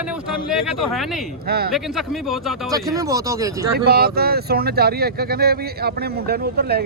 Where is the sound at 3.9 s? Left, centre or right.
Right.